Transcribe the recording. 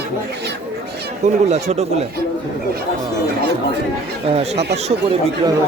কোনগুলা? ছোটগুলা 2700 করে বিক্রয়।